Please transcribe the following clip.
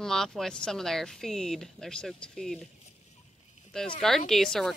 Them off with some of their feed, their soaked feed. Those guard geese are